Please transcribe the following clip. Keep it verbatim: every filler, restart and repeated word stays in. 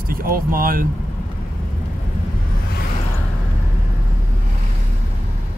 Ich auch mal.